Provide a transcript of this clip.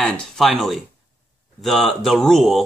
And finally, the rule.